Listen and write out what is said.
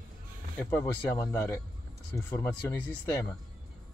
E poi possiamo andare su informazioni sistema.